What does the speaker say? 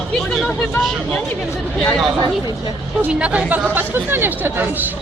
Wiesz co, no chyba, ja nie wiem, według mnie powinna ta chyba grupa z Poznania jeszcze wejść.